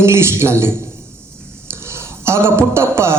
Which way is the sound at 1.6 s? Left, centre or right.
Right.